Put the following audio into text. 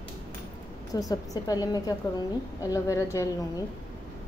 तो सबसे पहले मैं क्या करूँगी, aloe vera gel लूँगी।